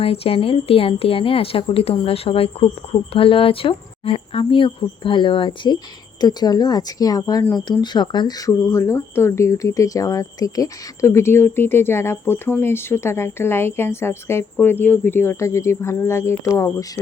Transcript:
My channel Tian তিয়ানে। আশা করি তোমরা সবাই খুব খুব ভালো আছো আর আমিও খুব ভালো আছি। তো চলো, আজকে আবার নতুন সকাল শুরু হলো। তো ডিউটিতে যাওয়ার থেকে তো ভিডিওটিতে যারা প্রথম এসছো তারা একটা like and subscribe করে দিও। ভিডিওটা যদি ভালো লাগে তো অবশ্যই।